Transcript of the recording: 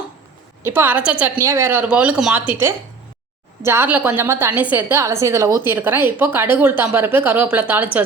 இப்போ அரைச்ச சட்னியை வேறு ஒரு பவுலுக்கு மாற்றிட்டு ஜாரில் கொஞ்சமாக தண்ணி சேர்த்து அலசி இதில் ஊற்றிருக்கிறேன். இப்போ கடுகு, உளுத்தம்பருப்பு, கருவேப்பிலை தாளித்து.